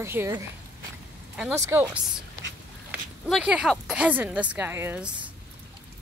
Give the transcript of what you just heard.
Here. And let's go. Look at how peasant this guy is.